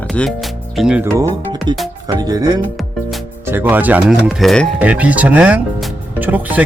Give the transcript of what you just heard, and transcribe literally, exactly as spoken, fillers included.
아직 비닐도 햇빛 가리개는 제거하지 않은 상태. 엘피지 차는 초록색.